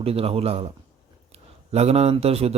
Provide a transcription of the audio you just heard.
राहू लागला. लग्नानंतर.